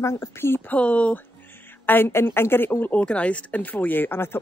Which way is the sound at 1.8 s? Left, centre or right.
Left.